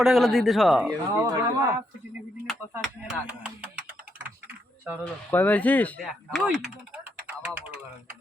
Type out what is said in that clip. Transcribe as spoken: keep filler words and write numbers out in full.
ওটা গেল দিতে সব। কয় মারছিস?